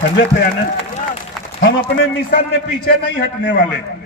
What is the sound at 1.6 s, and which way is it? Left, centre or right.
A man's voice, left.